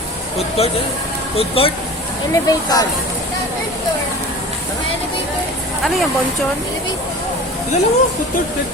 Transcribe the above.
Food court, eh? Food court? Elevator. Third floor. May elevator. Ano yung Bonchon? Elevator. Kilala mo, food court.